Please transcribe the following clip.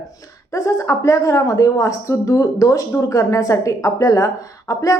तसंच आपल्या घरामध्ये वास्तू दोष दूर करण्यासाठी आपल्याला आपल्या